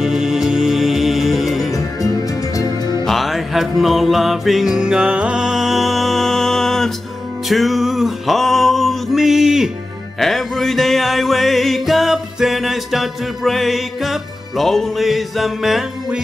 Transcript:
I have no loving arms to hold me. Every day I wake up, then I start to break up. Lonely is a man.